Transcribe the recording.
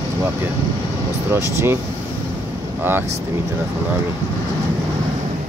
Złapię ostrości. Ach, z tymi telefonami.